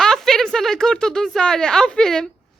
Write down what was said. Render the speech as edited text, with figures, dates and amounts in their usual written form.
Aferin sana, kurtuldun Sare. Aferin.